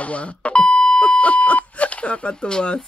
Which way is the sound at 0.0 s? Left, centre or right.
Left.